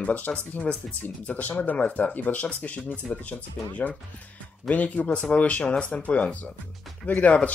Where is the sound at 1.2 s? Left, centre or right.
Left.